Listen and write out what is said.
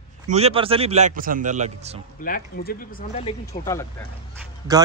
मुझे personally black पसंद है अलग किस्म। ब्लैक मुझे भी पसंद है लेकिन छोटा लगता है।